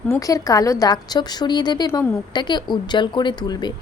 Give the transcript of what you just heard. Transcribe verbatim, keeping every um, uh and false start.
মুখের কালো দাগছোপ সরিয়ে দেবে এবং মুখটাকে উজ্জ্বল করে তুলবে।